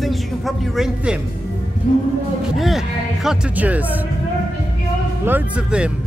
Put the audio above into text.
Things you can probably rent them. Yeah, cottages. Loads of them.